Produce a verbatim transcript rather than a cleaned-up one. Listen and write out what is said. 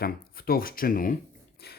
в товщину.